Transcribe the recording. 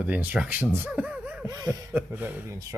The instructions. Was that with the instructions?